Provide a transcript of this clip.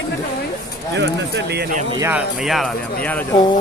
ဒီတော့24ရက်နေ့မရတာဗျာမရတော့ကျွန်တော်။